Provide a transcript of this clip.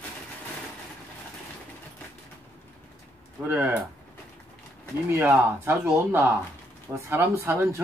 그래, 미미야, 자주 온나? 사람 사는.